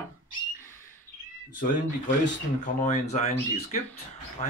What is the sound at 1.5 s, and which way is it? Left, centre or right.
Speech, left.